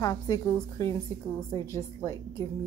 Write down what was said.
Popsicles, creamsicles, they just like give me